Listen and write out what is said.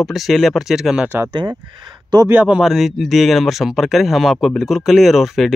Property cell या purchase करना चाहते हैं तो भी आप हमारे दिए गए नंबर संपर्क करें, हम आपको बिल्कुल क्लियर और फेयर।